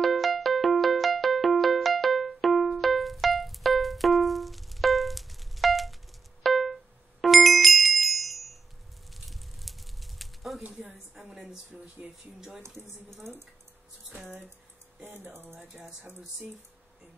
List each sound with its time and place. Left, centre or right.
0.0 s music: centre
6.4 s bicycle bell: centre
9.2 s a sound: centre
10.7 s a sound: centre
11.7 s speech: right
12.4 s speech: centre
13.1 s speech: right
15.1 s speech: right